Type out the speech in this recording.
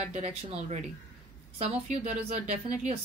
Direction already. Some of you, there is a definitely a